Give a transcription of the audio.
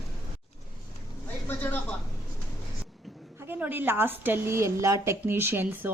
ಹಾಗೆ ನೋಡಿ, ಲಾಸ್ಟಲ್ಲಿ ಎಲ್ಲ ಟೆಕ್ನಿಷಿಯನ್ಸು.